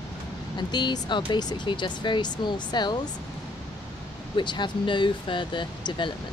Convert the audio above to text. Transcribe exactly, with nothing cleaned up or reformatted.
And these are basically just very small cells which have no further development.